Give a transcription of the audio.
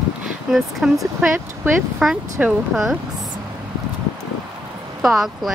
And this comes equipped with front tow hooks, fog lights.